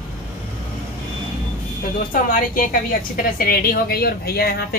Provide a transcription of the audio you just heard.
तो दोस्तों हमारी केक अभी अच्छी तरह से रेडी हो गई और भैया यहाँ पे।